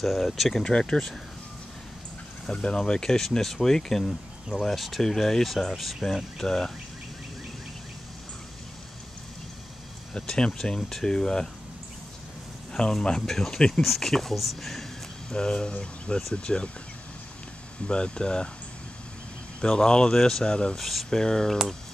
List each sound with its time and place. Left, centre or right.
0.0 s speech: centre
0.7 s speech: centre
2.5 s speech: centre
10.1 s speech: centre
12.7 s speech: centre
15.2 s speech: centre
17.8 s speech: centre
19.6 s speech: centre
21.1 s speech: centre